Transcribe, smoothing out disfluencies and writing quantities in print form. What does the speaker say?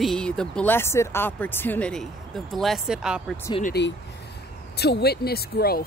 The blessed opportunity to witness growth.